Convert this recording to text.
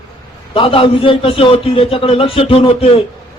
दादा विजयी कसे होतील याच्याकडे लक्ष ठेवून होते.